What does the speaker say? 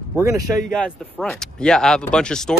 We're gonna show you guys the front. Yeah, I have a bunch of storage.